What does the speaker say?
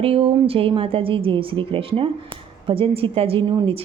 હરિઓમ, જય માતાજી, જય શ્રી કૃષ્ણ. ભજન સીતાજીનું.